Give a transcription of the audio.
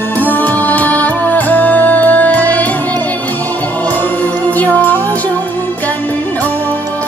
Hò ơi, gió rung cành ô.